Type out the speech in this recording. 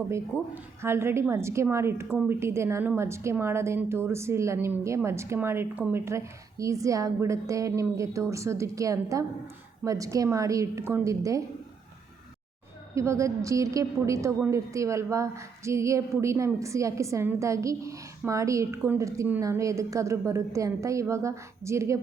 ಬೇಕು. ಆಲ್ರೆಡಿ ಮಜ್ಜಿಗೆ ಮಾಡಿ ಇಟ್ಕೊಂಡ್ಬಿಟ್ಟಿದ್ದೆ ನಾನು. ಮಜ್ಜಿಗೆ ಮಾಡೋದೇನು ತೋರಿಸಿಲ್ಲ ನಿಮಗೆ. ಮಜ್ಜಿಗೆ ಮಾಡಿ ಇಟ್ಕೊಂಡ್ಬಿಟ್ರೆ ಈಸಿ ಆಗಿಬಿಡುತ್ತೆ ನಿಮಗೆ ತೋರಿಸೋದಕ್ಕೆ ಅಂತ ಮಜ್ಜಿಗೆ ಮಾಡಿ ಇಟ್ಕೊಂಡಿದ್ದೆ. ಇವಾಗ ಜೀರಿಗೆ ಪುಡಿ ತೊಗೊಂಡಿರ್ತೀವಲ್ವ, ಜೀರಿಗೆ ಪುಡಿನ ಮಿಕ್ಸಿಗೆ ಹಾಕಿ ಸಣ್ಣದಾಗಿ ಮಾಡಿ ಇಟ್ಕೊಂಡಿರ್ತೀನಿ ನಾನು, ಎದಕ್ಕಾದರೂ ಬರುತ್ತೆ ಅಂತ. ಇವಾಗ ಜೀರಿಗೆ.